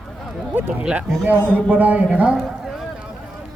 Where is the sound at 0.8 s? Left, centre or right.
Centre.